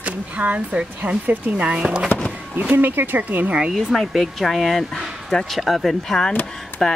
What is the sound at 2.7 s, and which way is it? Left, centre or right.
Speech, right.